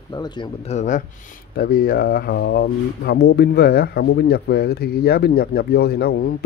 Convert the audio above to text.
Đó là chuyện bình thường ha. Tại vì họ mua pin về á, họ mua pin Nhật về thì cái giá pin Nhật nhập vô thì nó cũng.